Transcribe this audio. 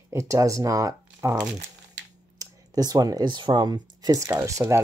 It does not, this one is from Fiskars, so that